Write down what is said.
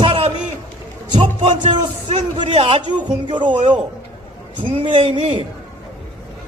사람이 첫 번째로 쓴 글이 아주 공교로워요. 국민의힘이.